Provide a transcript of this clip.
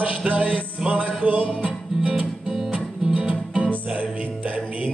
Наслаждаясь молоком за витамин.